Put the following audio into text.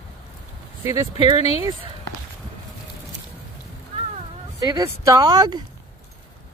See this Pyrenees? See this dog?